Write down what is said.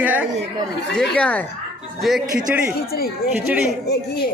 है ये क्या है? ये खिचड़ी। खिचड़ी। खिचड़ी।